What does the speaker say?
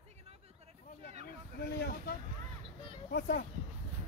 Ingen avbytare. Passa!